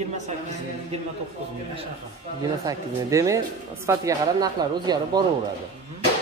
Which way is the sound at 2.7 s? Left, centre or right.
Centre.